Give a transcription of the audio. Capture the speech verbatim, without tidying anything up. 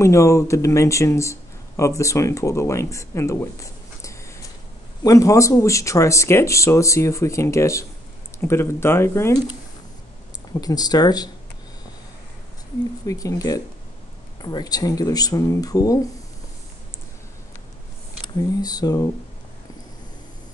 We know the dimensions of the swimming pool, the length and the width. When possible, we should try a sketch. So let's see if we can get a bit of a diagram. We can start, see if we can get a rectangular swimming pool. Okay, so